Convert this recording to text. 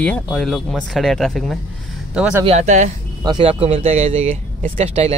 है और ये लोग मस्त खड़े हैं ट्रैफिक में। तो बस अभी आता है और फिर आपको मिलता है गाइस। देखिए इसका स्टाइल।